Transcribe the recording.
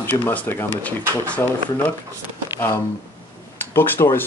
Jim Mustick. I'm the chief bookseller for Nook. Bookstores